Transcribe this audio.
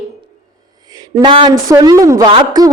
நான் சொல்லும் வாக்கு.